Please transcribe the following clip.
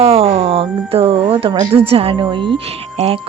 তো তোমরা তো জানোই এক।